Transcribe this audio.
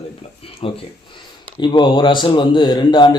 தலைப்பில். ஓகே, இப்போது ஒரு அசல் வந்து 2 ஆண்டு.